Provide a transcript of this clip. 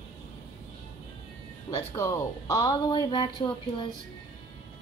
Let's go all the way back to Apila's.